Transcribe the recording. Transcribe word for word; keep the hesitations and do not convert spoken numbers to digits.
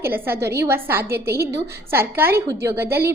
ಕೆಲಸ ದೊರೆಯುವ ಸಾಧ್ಯತೆ ಇದ್ದು, ಸರ್ಕಾರಿ ಉದ್ಯೋಗದಲ್ಲಿ.